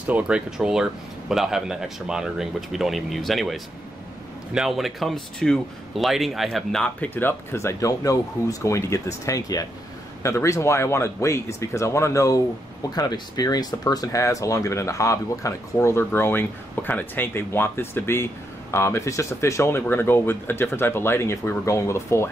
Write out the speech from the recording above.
Still a great controller without having that extra monitoring, which we don't even use anyways. Now, when it comes to lighting, I have not picked it up because I don't know who's going to get this tank yet. Now, the reason why I want to wait is because I want to know what kind of experience the person has, how long they've been in the hobby, what kind of coral they're growing, what kind of tank they want this to be. If it's just a fish only, we're going to go with a different type of lighting. If we were going with a full